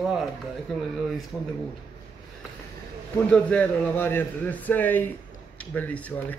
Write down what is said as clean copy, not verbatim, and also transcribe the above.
Guarda, e quello lo risponde pure. Punto 0 la variant del 6, bellissima.